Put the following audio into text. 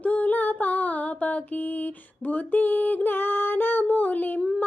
పాపకి బుద్ధి జ్ఞానములిమ్మ.